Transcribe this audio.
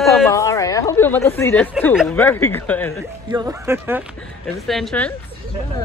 Come on, all right. I hope you're about to see this too. Very good. Yo, is this the entrance?